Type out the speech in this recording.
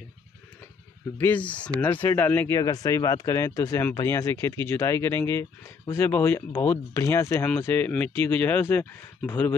बीज नर्सरी डालने की अगर सही बात करें तो उसे हम बढ़िया से खेत की जुताई करेंगे, उसे बहुत बहुत बढ़िया से हम उसे मिट्टी को जो है उसे भूर।